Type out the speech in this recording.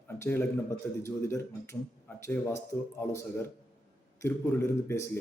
அட்சய லக்ன பத்ததி ஜோதிடர் மற்றும் அட்சய வாஸ்து ஆலோசகர், திருப்பூரிலிருந்து பேசுகிறேன்.